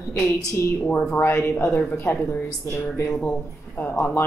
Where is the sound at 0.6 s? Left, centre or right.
Left.